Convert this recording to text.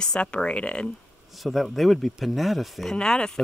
Separated. So that they would be pinnatifid. Pinnatifid.